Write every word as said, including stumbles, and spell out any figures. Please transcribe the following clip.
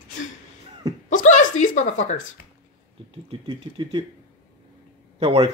Let's go ask these motherfuckers. Do, do, do, do, do, do, do. Don't worry.